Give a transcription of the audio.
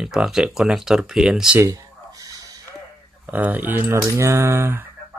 Ini pakai konektor BNC. Innernya.